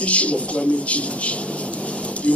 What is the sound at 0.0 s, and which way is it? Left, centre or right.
Speech, left.